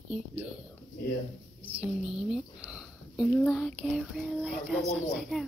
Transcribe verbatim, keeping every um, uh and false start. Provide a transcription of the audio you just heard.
You do. Yeah. So you name it. And look at it like us upside down.